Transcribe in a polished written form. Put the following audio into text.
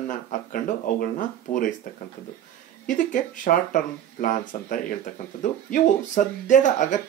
ಹಾಕೊಂಡು ಅವುಗಳನ್ನ ಪೂರೈಸ್ತಕ್ಕಂಥದ್ದು. ಇದಕ್ಕೆ short term plants ಅಂತ ಹೇಳ್ತಕ್ಕಂಥದ್ದು. ಇವು ಸದ್ಯದ ಅಗತ್ಯ.